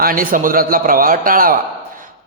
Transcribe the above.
आणि समुद्रातला प्रवाह टाळावा.